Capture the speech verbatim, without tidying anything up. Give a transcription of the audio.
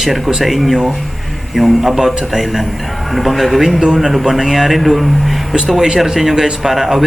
Share ko sa inyo yung about sa Thailand. Ano bang gagawin doon? Ano bang nangyari doon? Gusto ko i-share sa inyo guys para aware.